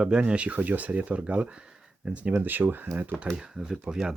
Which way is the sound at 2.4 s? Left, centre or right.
Right.